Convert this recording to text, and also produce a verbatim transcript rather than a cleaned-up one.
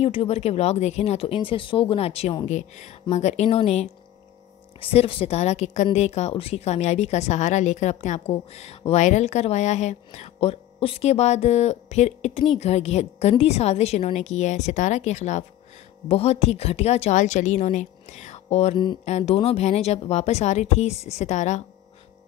YouTuber के vlog देखें ना तो इनसे सौ गुना अच्छे होंगे, मगर इन्होंने सिर्फ सितारा के कंधे का, उसकी कामयाबी का सहारा लेकर अपने आप को वायरल करवाया है। और उसके बाद फिर इतनी गंदी साजिश इन्होंने की है सितारा के ख़िलाफ़, बहुत ही घटिया चाल चली इन्होंने। और दोनों बहनें जब वापस आ रही थी सितारा।